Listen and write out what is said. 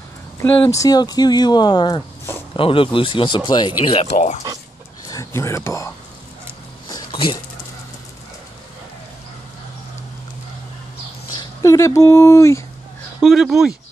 Let him see how cute you are. Oh, look, Lucy wants to play. Give me that ball. Give me that ball. Go get it. Look at that boy. Look at that boy.